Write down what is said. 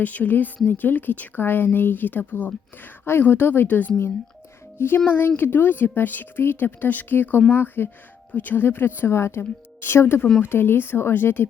Що ліс не тільки чекає на її тепло, а й готовий до змін. Її маленькі друзі, перші квіти, пташки, комахи почали працювати, щоб допомогти лісу ожити.